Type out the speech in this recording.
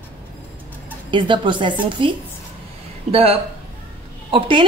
Is the processing fees. The obtaining